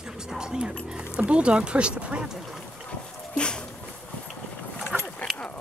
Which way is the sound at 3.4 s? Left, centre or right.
Centre.